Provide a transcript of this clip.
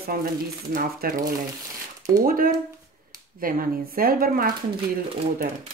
Sondern diesen auf der Rolle. Oder wenn man ihn selber machen will oder